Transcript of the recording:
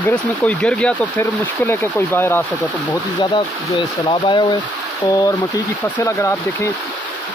अगर इसमें कोई गिर गया तो फिर मुश्किल है कि कोई बाहर आ सके। तो बहुत ही ज़्यादा जो है सैलाब आया हुआ है। और मकई की फसल अगर आप देखें।